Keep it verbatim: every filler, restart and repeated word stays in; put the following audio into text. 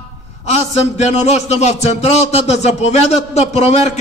Аз съм денонощно в централата, да заповядат на проверка.